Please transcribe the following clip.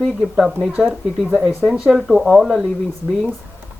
Gift of nature. It is essential to all living beings.